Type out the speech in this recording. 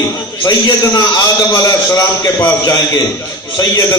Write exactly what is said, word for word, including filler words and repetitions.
सैयदना आदम अलैहिस्सलाम के पास जाएंगे। सैयदना।